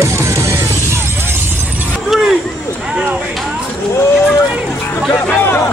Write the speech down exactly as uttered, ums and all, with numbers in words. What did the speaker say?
Three.